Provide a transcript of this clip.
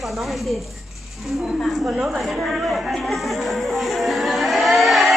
กอดน้องหน่อยสิ กอดน้องหน่อยข้างหน้าด้วย